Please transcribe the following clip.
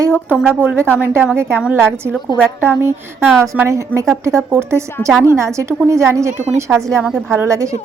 যাই হোক, তোমরা বলবে কমেন্টে আমাকে কেমন লাগছিল। খুব একটা আমি মানে makeup take up করতে জানি না, যেটুকুনি জানি, যেটুকুনি সাজলে আমাকে ভালো লাগে।